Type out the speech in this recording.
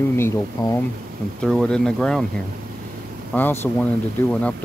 Needle palm and threw it in the ground here. I also wanted to do an update.